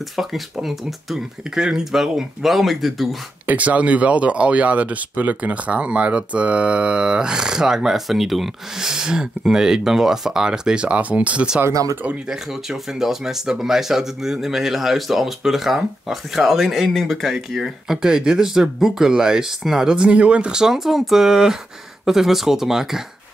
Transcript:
Het fucking spannend om te doen. Ik weet ook niet waarom. Waarom ik dit doe. Ik zou nu wel door al jaren de spullen kunnen gaan, maar dat ga ik maar even niet doen. Nee, ik ben wel even aardig deze avond. Dat zou ik namelijk ook niet echt heel chill vinden als mensen dat bij mij zouden doen in mijn hele huis door al mijn spullen gaan. Wacht, ik ga alleen één ding bekijken hier. Oké, dit is de boekenlijst. Nou, dat is niet heel interessant, want dat heeft met school te maken.